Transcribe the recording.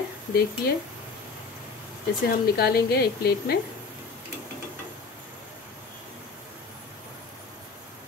देखिए, इसे हम निकालेंगे एक प्लेट में।